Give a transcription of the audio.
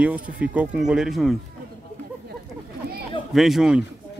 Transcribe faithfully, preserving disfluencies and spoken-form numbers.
Nilson ficou com o goleiro Júnior. Vem Júnior.